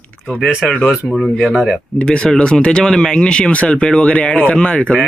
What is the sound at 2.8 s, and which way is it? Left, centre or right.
Speech, centre.